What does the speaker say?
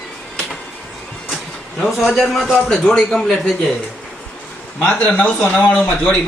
900 1000માં તો આપણે જોડી કમ્પ્લીટ થઈ જાય. માત્ર 999માં જોડી.